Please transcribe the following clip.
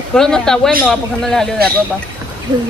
Pero no está bueno, porque no le salió de arroz.